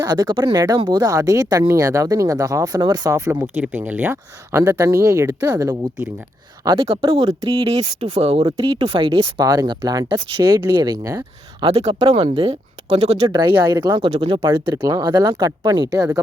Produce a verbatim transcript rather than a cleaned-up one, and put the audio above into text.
அதுக்கப்புறம் நடும்போது அதே தண்ணி, அதாவது நீங்கள் அந்த half an hour சாஃப்டில் முக்கியிருப்பீங்க இல்லையா, அந்த தண்ணியை எடுத்து அதில் ஊற்றிடுங்க. அதுக்கப்புறம் ஒரு three days to ஒரு three to five days பாருங்கள், பிளான்ட்டை ஷேட்லேயே வைங்க. அதுக்கப்புறம் வந்து கொஞ்சம் கொஞ்சம் ட்ரை ஆகிருக்கலாம், கொஞ்சம் கொஞ்சம் பழுத்திருக்கலாம். அதெல்லாம் கட் பண்ணிவிட்டு அதுக்கப்புறம்.